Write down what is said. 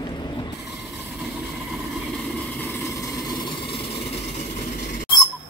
(no speech)